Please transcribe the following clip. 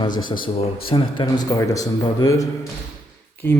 Kanalizasiyası var. Sənədlərimiz qaydasındadır.